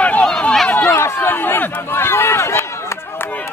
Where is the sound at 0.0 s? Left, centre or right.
Centre.